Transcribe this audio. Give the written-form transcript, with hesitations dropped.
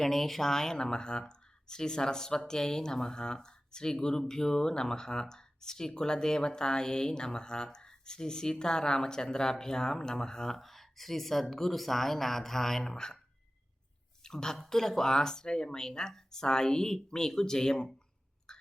గణేశాయ నమః. శ్రీ సరస్వత్యై నమః. శ్రీ గురుభ్యో నమః. శ్రీ కులదేవతాయై నమః. శ్రీ సీతారామచంద్రాభ్యాం నమః. శ్రీ సద్గురు సాయినాథాయ నమః. భక్తులకు ఆశ్రయమైన సాయి మీకు జయము.